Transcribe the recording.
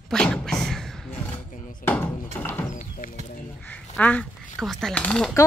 Bueno, pues. Ya veo que no se lo único que no está logrando. Ah, ¿cómo está la